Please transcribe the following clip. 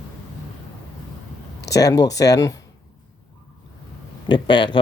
แสนบวกแสน ได้8ครับ